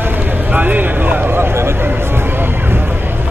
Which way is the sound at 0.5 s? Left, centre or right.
Right.